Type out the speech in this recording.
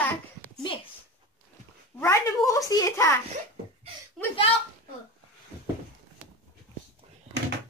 Miss. Random horsey attack. Without.